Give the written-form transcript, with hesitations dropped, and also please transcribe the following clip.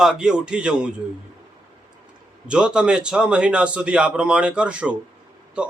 વાગ્યે ઉઠી જવું જોઈએ. જો તમે 6 મહિના સુધી આ પ્રમાણે કરશો તો